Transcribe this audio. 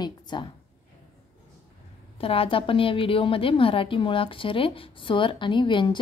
1चा. तर आज आपण या व्हिडिओमध्ये मराठी मुळाक्षरे, स्वर आणि व्यंजन.